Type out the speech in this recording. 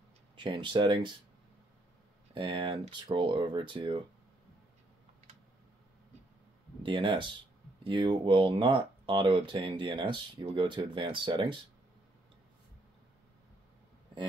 Change settings and scroll over to DNS. You will not auto-obtain DNS. You will go to advanced settings.